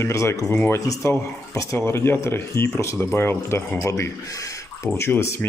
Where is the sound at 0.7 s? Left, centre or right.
Left.